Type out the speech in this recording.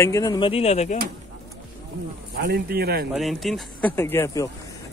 Rangini nima deyiladi, aka? Valentin rang. Valentin, gap yo'q.